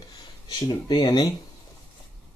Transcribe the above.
Shouldn't be any.